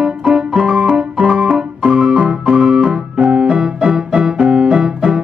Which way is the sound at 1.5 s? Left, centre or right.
Centre.